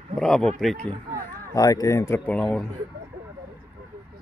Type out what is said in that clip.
Bravo, Prichi. Hai că intră până la urmă.